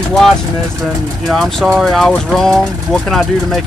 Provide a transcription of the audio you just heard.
Watching this, then, you know, I'm sorry, I was wrong. What can I do to make